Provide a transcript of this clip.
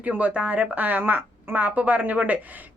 താര മാപ്പ് പറഞ്ഞുകൊണ്ട്.